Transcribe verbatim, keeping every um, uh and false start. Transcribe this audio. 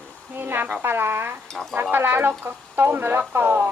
นี่น้ำปลาร้า น้ำปลาร้า น้ำปลาร้าเราก็ต้มแล้วเรากรอง